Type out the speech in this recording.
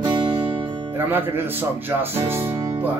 And I'm not going to do the song justice, but.